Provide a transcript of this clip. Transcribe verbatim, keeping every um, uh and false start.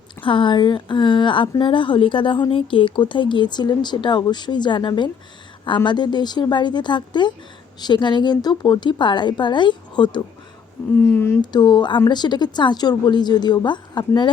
আর আপনারা হোলিকা দহনে কে কোথায় গিয়েছিলেন সেটা অবশ্যই জানাবেন। আমাদের দেশের বাড়িতে থাকতে সেখানে কিন্তু প্রতি পাড়ায় পাড়ায় হতো। তো আমরা সেটাকে চাঁচর বলি যদিও বা, আপনারা।